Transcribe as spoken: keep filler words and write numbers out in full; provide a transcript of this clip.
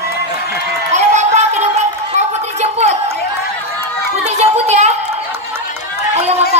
Ayo Bapak ke depan, mau Putri jemput. Putri jemput ya. Ayo Bapak.